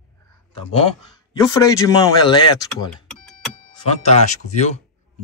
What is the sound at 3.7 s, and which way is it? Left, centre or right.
Speech, left.